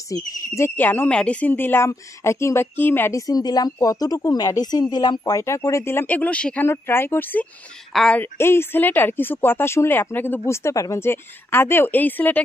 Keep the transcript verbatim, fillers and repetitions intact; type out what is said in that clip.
যে কেন মেডিসিন দিলাম কিংবা কি মেডিসিন দিলাম, কতটুকু মেডিসিন দিলাম, কয়টা করে দিলাম, এগুলো শেখানোর ট্রাই করছি। আর এই ছেলেটার কিছু কথা শুনলে আপনারা কিন্তু বুঝতে পারবেন যে আদেও এই ছেলেটা।